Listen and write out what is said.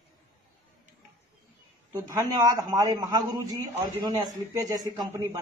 तो धन्यवाद हमारे महागुरु जी और जिन्होंने एस्क्लेपियस जैसी कंपनी।